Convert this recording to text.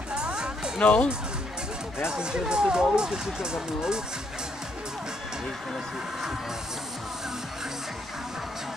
No, a já jsem šel za tebou, ty jsi šel za mnou. Ježiš, asi.